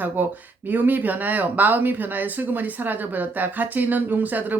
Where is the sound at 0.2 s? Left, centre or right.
Right.